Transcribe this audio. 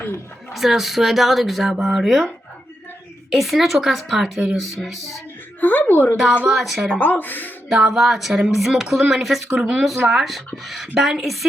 Mesela Suya daha da güzel bağırıyor. Esin'e çok az part veriyorsunuz. Ha bu arada. Dava açarım. Af. Dava açarım. Bizim okulun manifest grubumuz var. Ben Esin